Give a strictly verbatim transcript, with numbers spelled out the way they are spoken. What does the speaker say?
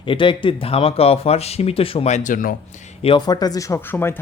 এটা একটি ধামাকা অফার সীমিত সময়ের জন্য। এই অফারটা যে সবসময়।